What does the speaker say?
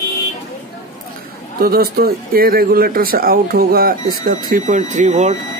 तो दोस्तों ये रेगुलेटर से आउट होगा इसका 3.3 वोल्ट।